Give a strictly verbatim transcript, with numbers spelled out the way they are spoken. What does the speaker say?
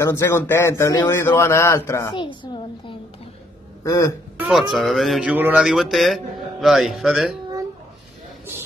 Non sei contenta? Ne volevi trovare un'altra. Sì, sono contenta. Eh, forza, vediamo giù con te. Vai, fate.